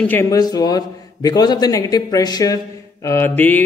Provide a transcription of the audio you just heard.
Chambers were, because of the negative pressure, they